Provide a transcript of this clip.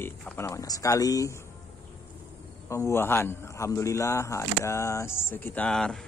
Apa namanya? Sekali pembuahan. Alhamdulillah ada sekitar